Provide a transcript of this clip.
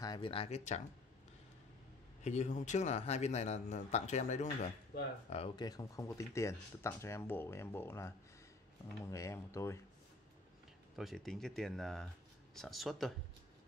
Hai viên agate trắng. Hình như hôm trước là hai viên này là tặng cho em đấy đúng không rồi? Vâng. Ok, không không có tính tiền, tôi tặng cho em bộ, em bộ là một người em của tôi. Tôi chỉ tính cái tiền sản xuất thôi.